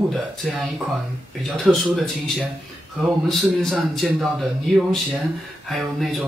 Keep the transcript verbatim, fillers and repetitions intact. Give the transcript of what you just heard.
的这样一款比较特殊的琴弦，和我们市面上见到的尼龙弦，还有那种。